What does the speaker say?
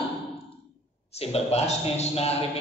Simple past ટેન્સના.